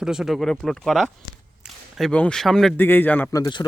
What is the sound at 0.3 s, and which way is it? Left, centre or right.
Speech, centre.